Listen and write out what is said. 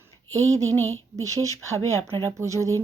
এই দিনে বিশেষভাবে আপনারা পুজো দিন।